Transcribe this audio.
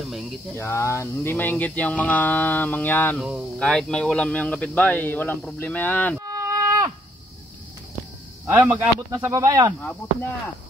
Mainggit yan. Yan, hindi mainggit yung mga mangyan. Oo. Kahit may ulam yung kapitbahay, walang problema yan. Ay, mag-abot na sa baba yan. Abot na.